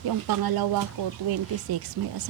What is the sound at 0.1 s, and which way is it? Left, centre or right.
Speech, right.